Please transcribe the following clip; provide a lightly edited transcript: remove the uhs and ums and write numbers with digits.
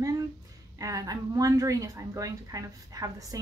And I'm wondering if I'm going to kind of have the same